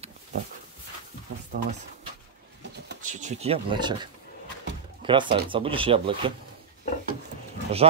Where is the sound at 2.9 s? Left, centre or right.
Right.